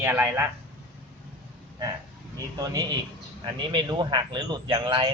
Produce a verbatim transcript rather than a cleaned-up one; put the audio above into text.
อะไรละ อ่ะมีตัวนี้อีก อันนี้ไม่รู้หักหรือหลุดอย่างไร